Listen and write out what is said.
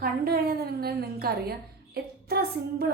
കണ്ടു കഴിഞ്ഞാൽ നിങ്ങൾക്കറിയാം എത്ര സിമ്പിൾ.